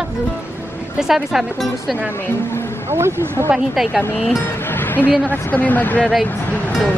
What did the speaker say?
Zoo. Tapos sabi sa amin kung gusto namin, magpahintay kami. Hindi naman kasi kami magra-rides dito.